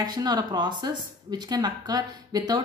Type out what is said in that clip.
Action or a process which can occur without